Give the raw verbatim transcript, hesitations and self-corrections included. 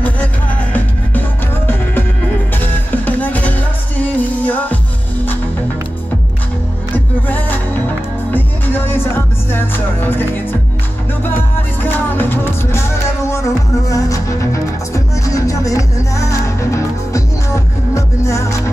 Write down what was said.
When quiet, you go, and I get lost in your different. Need all you to understand. Sorry, I was getting into it. Nobody's coming close, but I don't ever wanna run around. I spend my youth jumping in and out, but you know I couldn't love it now.